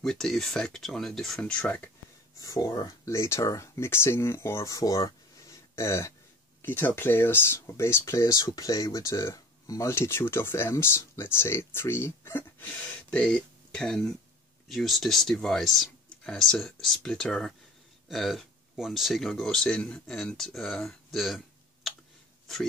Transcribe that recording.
with the effect on a different track for later mixing or for guitar players or bass players who play with a multitude of amps, let's say 3, they can use this device as a splitter. One signal goes in and the three